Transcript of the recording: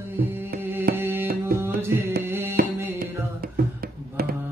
मुझे मेरा।